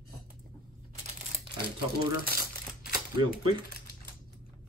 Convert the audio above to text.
And a top loader, real quick.